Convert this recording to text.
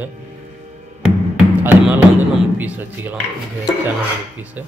அது மேலே வந்து நம்ம பீஸ் வச்சுக்கலாம். இந்த சேனலோட பீஸு.